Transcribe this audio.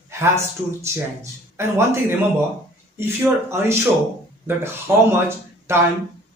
has to change. And one thing remember, if you are unsure that how much time